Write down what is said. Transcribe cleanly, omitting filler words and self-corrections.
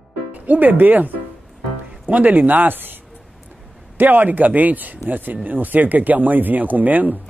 O bebê, quando ele nasce, teoricamente, né, não sei o que a mãe vinha comendo,